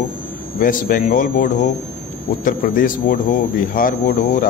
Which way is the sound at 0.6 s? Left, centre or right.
Left.